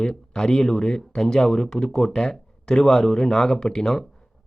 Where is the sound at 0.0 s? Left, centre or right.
Centre.